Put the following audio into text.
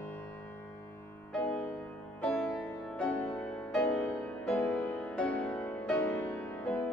(no speech)